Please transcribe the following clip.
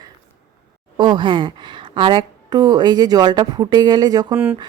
ও হ্যাঁ, আর একটু এই যে জলটা ফুটে গেলে যখন